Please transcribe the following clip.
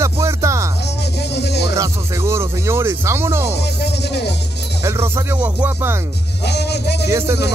La puerta. Porrazo seguro, señores. ¡Vámonos! El Rosario Huajuapan. Fiesta en honor.